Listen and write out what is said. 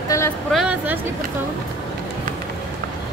Acá las pruebas, Ashley, por favor.